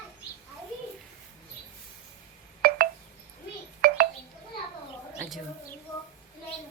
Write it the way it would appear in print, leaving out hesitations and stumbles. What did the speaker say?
આ જો.